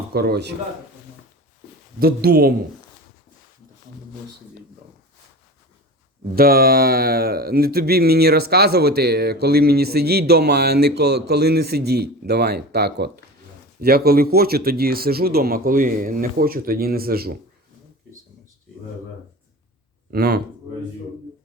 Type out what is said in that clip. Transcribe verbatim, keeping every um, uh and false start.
Короче. Додому. Так надо було сидіти вдома. Да не тобі мені розказувати, коли мені сидіть вдома, а не коли, коли не сидіть. Давай, так от. Я коли хочу, тоді сижу вдома, коли не хочу, тоді не сижу. Ну, який самостійний. Ну.